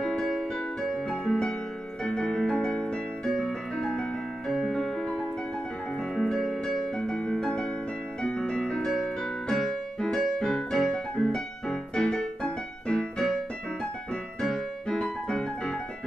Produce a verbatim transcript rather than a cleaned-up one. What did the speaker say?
(no speech)